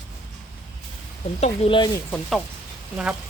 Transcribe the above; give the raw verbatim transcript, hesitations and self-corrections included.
ฝนตกอยู่เลยนี่ฝนตกนะครับ